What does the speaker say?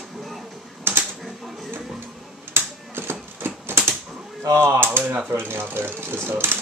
Ah, we did not throw anything out there. Good stuff.